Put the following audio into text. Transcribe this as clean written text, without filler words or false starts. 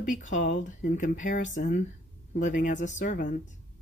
Be called, in comparison, living as a servant.